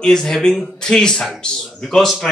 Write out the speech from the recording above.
is having three sides because